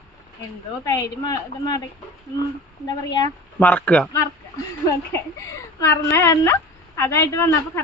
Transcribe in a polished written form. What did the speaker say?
എന്തോ പേര് എന്താ പറയാ, മറക്കുക. മറക്കുക. ഓക്കെ, മറന്ന കാരണം അതായിട്ട് വന്നപ്പോ.